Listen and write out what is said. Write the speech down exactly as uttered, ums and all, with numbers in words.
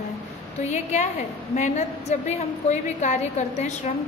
तो ये क्या है? मेहनत। जब भी हम कोई भी कार्य करते हैं, श्रम।